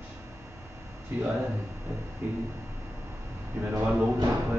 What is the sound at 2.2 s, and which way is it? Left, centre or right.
Speech, right.